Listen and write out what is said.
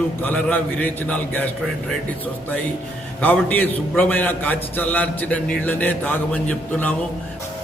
కలరా, విరేచనాలు, గ్యాస్ట్రోఎంట్రైటిస్ వస్తాయి. కాబట్టి శుభ్రమైన కాచి చల్లార్చిన నీళ్లనే తాగమని చెప్తున్నాము.